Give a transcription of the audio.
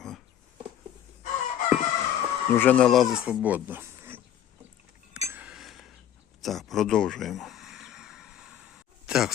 Ну, вже налазить свободно. Так, продовжуємо. Так.